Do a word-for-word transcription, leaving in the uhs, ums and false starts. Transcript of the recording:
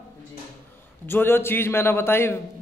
जी। जो जो चीज़ मैंने बताई।